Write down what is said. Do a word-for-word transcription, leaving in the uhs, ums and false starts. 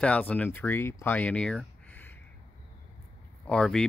thousand three Pioneer R V.